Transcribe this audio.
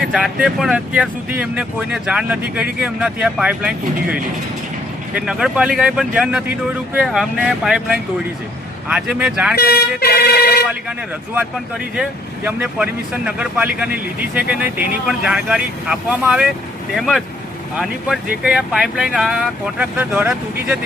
જાતે પણ અત્યાર સુધી એમને કોઈને જાણ નથી કરી કે એમનાથી આ પાઇપલાઇન તૂટી ગયેલી છે, કે નગરપાલિકાએ પણ ધ્યાન નથી દોર્યું કે અમને પાઇપલાઇન તોડી છે. આજે મેં જાણ કરી છે ત્યારે નગરપાલિકાને રજૂઆત પણ કરી છે કે અમને પરમિશન નગરપાલિકાની લીધી છે કે નહીં તેની પણ જાણકારી આપવામાં આવે. તેમજ આની પર જે કંઈ આ પાઇપલાઇન આ કોન્ટ્રાક્ટર દ્વારા તૂટી છે.